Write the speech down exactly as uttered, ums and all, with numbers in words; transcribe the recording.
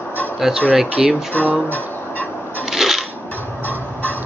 That's where I came from.